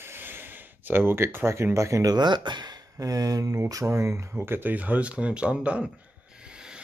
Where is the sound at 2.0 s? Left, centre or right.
Right; by 5.8 s centre.